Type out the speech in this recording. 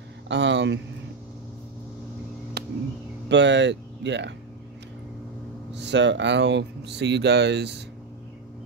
But yeah. So I'll see you guys.